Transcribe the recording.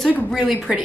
It's like really pretty.